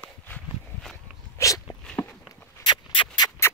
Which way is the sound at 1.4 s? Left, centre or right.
Left.